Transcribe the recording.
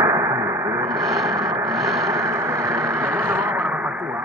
Wagonjwa wao wanapapasua.